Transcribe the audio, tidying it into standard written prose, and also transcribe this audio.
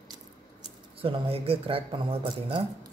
so நம்ம எக்கை crack பண்ணும்போது பார்த்திங்கன்னா